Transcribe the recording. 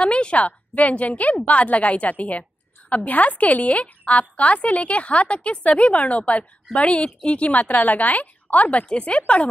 हमेशा व्यंजन के बाद लगाई जाती है। अभ्यास के लिए आप का से लेके हा तक के सभी वर्णों पर बड़ी ई की मात्रा लगाएं और बच्चे से पढ़वाएं।